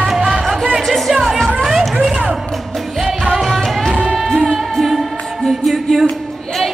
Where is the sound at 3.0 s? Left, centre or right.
Centre.